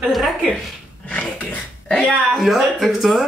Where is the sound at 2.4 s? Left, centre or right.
Centre.